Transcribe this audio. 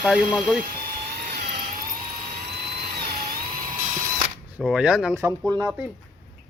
Tayo mga gawi. So ayan ang sample natin.